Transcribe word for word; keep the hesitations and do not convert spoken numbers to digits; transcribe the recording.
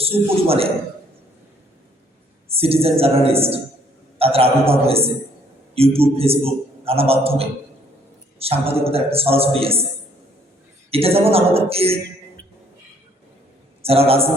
প্রচুর পরিমাণে citizen journalist তাদের আবির্ভাব হয়েছে। ইউটিউব, ফেসবুক, নানা মাধ্যমে সাংবাদিকতার একটা ছড়াছড়ি আছে। এটা যেমন আমাদেরকে যারা রাজনীতি।